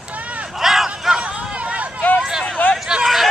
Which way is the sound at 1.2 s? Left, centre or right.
Right.